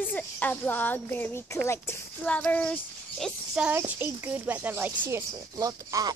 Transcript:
Is a vlog where we collect flowers. It's such a good weather. Like seriously, look at.